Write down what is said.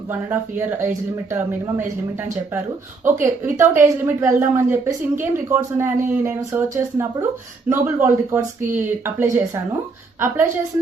1.5 year age limit, minimum age limit అని చెప్పారు. Okay, without age limit వెళ్దామని చెప్పేసి ఇంకేం రికార్డ్స్ ఉన్నాయని నేను సర్చ్ చేస్తున్నప్పుడు Nobel world records కి అప్లై చేశాను. అప్లై చేసిన.